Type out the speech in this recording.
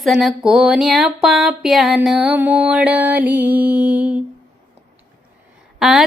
कोण्या पाप्यानं मोडली.